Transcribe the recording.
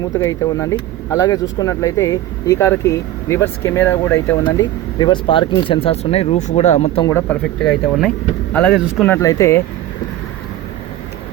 స్మూత్గా అయితే ఉందండి. అలాగే చూసుకున్నట్లయితే ఈ కారుకి రివర్స్ కెమెరా కూడా అయితే ఉందండి. Reverse parking sensors ఉన్నాయి. రూఫ్ కూడా మొత్తం కూడా పర్ఫెక్ట్గా అయితే ఉన్నాయి. అలాగే చూసుకున్నట్లయితే.